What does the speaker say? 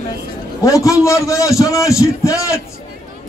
Okullarda yaşanan şiddet.